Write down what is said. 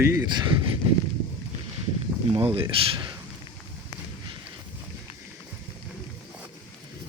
Привіт, малыш.